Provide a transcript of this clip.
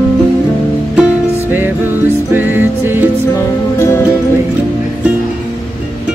Sparrow spreads its mortal wings.